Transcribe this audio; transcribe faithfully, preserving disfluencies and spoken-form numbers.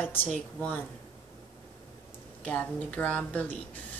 Take one. Gavin DeGraw, Belief.